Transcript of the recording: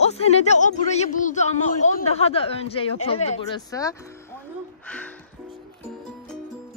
O senede o burayı buldu ama o daha da önce yapıldı burası.